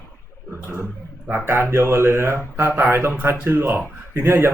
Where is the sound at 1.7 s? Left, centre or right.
Right.